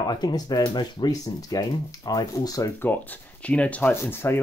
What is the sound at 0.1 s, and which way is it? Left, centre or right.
Speech, left.